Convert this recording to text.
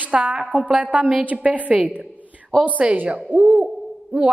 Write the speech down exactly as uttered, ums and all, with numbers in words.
Está completamente perfeita. Ou seja, o, o